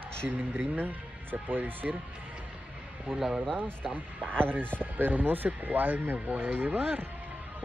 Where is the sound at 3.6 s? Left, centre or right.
Right.